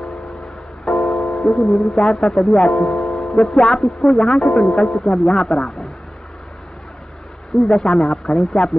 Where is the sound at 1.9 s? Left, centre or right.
Centre.